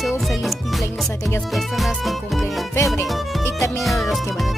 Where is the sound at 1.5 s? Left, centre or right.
Centre.